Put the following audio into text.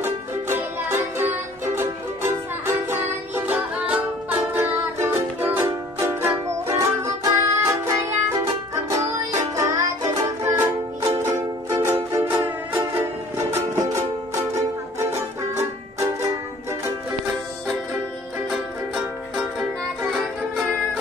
Kailanman, kung saan man ito ang pangarap nyo. Makuha mo ba kaya ako'y agad ay yakapin? Hanggang sa pagpapanating, natanong lang.